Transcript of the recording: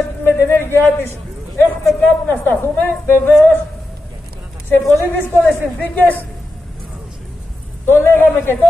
Με την ενέργειά της έχουμε κάπου να σταθούμε, βεβαίως, σε πολύ δύσκολες συνθήκες, το λέγαμε και τότε.